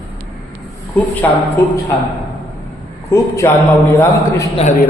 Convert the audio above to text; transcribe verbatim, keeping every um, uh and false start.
खूप छान, खूप छान, खूप छान माऊली. रामकृष्ण हरी.